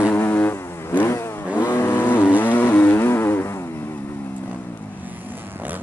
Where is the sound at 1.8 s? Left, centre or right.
Left.